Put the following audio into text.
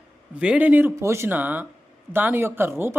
వేడి నీరు పోసిన దాని యొక్క రూపం.